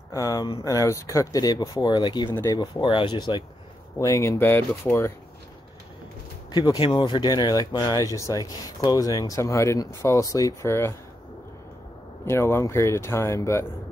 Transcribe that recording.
And I was cooked the day before, like even the day before, I was just like laying in bed before people came over for dinner, like my eyes just like closing. Somehow I didn't fall asleep for a, you know, long period of time, but.